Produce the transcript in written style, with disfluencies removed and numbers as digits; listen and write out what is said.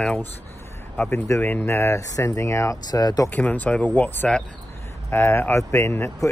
I've been doing sending out documents over WhatsApp. I've been putting